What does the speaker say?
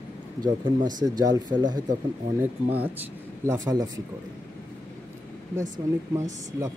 যখন মাছের জাল ফেলা হয় তখন অনেক মাছ লাফালাফি করে। ব্যাস, অনেক মাছ।